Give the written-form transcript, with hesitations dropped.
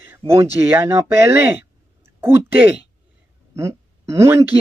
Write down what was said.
Bondye a nan pèlen. Koute, moun ki.